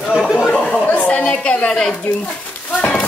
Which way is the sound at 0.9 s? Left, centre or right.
Left.